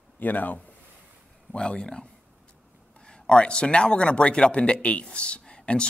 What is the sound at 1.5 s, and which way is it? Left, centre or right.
Speech, centre.